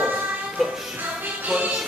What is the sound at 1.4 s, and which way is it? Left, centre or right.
Music, right.